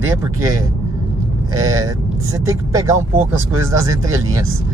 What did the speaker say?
Porque você tem que pegar um pouco as coisas nas entrelinhas.